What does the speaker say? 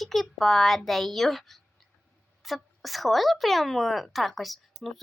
Тільки падаю. Це схоже прямо так ось. Ну,